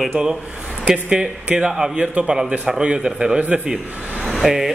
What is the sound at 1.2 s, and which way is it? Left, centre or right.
Speech, right.